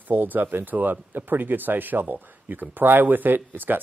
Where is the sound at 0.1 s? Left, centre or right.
Right.